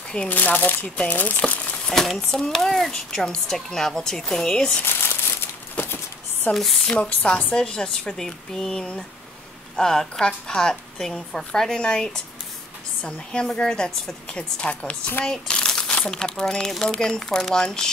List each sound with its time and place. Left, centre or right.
0.3 s speech: left
0.8 s a woman's voice: left
1.1 s speech: left
1.4 s crumpling: left
1.9 s speech: centre
4.5 s a woman's voice: centre
4.8 s crumpling: left
6.5 s speech: centre
7.0 s a woman's voice: left
7.5 s a woman's voice: centre
14.3 s a woman's voice: left